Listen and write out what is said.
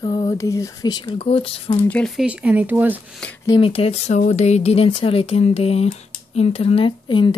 So this is official goods from Gelfish, and it was limited, so they didn't sell it in the internet,